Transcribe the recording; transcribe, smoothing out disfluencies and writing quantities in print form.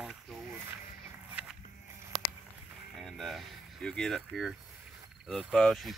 And you'll get up here a little close, you